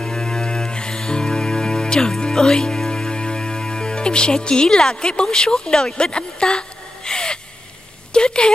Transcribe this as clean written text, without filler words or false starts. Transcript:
Trời ơi, em sẽ chỉ là cái bóng suốt đời bên anh ta. Chết theo.